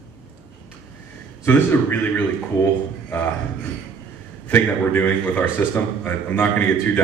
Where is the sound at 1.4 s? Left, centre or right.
Left.